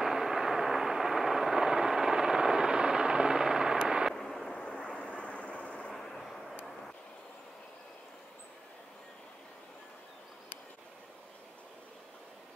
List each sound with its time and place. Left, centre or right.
0.0 s vehicle: centre
4.1 s fireworks: centre
4.6 s vehicle: left
5.9 s vehicle: centre